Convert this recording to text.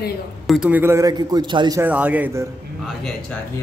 कोई तो मेरे को लग रहा है कि कोई चार्ली शायद आ गया इधर। आ गया चार्ली।